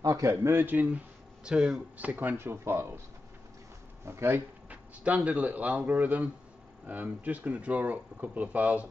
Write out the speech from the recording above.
Okay, merging two sequential files. Okay, standard little algorithm. I'm just going to draw up a couple of files.